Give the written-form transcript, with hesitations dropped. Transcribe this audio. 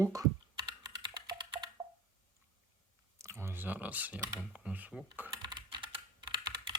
Ось зараз я вимкну звук.